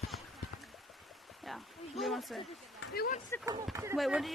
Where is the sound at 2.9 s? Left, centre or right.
Left.